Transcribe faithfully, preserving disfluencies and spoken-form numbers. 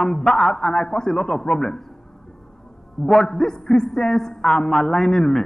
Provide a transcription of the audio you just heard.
Bad and I cause a lot of problems. But these Christians are maligning me.